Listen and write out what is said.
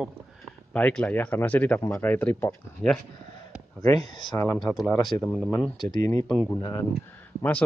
Baik lah ya, karena saya tidak memakai tripod ya. Oke, salam satu laras ya teman-teman. Jadi ini penggunaan masa.